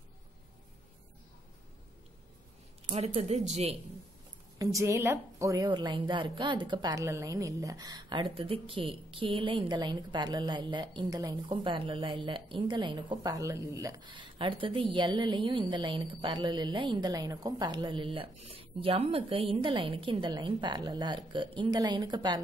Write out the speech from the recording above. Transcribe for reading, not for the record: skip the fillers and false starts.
அடுத்தது ஜே. ஜேல ஒரே ஒரு லைன் தான் இருக்கு, அதுக்கு பேரலல் லைன் இல்லை. அடுத்தது கே. கேல இந்த லைனுக்கு பேரலா இல்லை, இந்த லைனுக்கும் பேரலா இல்லை, இந்த லைனுக்கும் பேரலல் இல்லை. அடுத்தது எல்லையும் இந்த லைனுக்கு பேரலல் இல்லை, இந்த லைனுக்கும் பேரலல் இல்லை. எம்முக்கு இந்த லைனுக்கு இந்த லைன் பேரலா இருக்கு, இந்த லைனுக்கு பேரலல்.